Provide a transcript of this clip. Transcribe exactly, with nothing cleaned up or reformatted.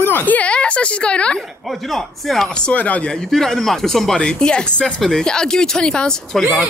On? Yeah, that's how she's going on. Yeah. Oh, do you know what? See that? I saw it down, yeah. You do that in a match with somebody yeah. successfully. Yeah, I'll give you twenty pounds. twenty pounds.